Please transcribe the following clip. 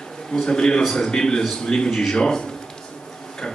Vamos abrir nossas Bíblias no livro de Jó,